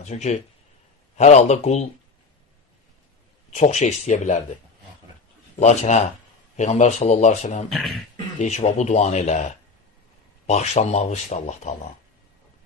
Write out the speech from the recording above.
Çünki hər halda qul çox şey istəyə bilərdi. Lakin hə, Peyğəmbər sallallahu əleyhi və səlləm deyir ki, bu duanı elə, bağışlanmağı istə Allah Taala.